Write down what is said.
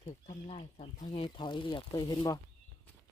ถูกทำลายซ้ำ พ่อใหญ่ถอยเรียบเลย เห็นบ่